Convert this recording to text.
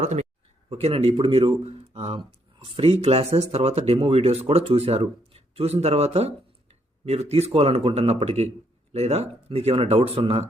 ఓకేనండి, ఇప్పుడు మీరు ఫ్రీ క్లాసెస్ తర్వాత డెమో వీడియోస్ కూడా చూశారు. చూసిన తర్వాత మీరు తీసుకోవాలనుకుంటున్నప్పటికీ లేదా మీకు ఏమైనా డౌట్స్ ఉన్నా.